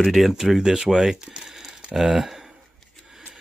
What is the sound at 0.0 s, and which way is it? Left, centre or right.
Speech, centre.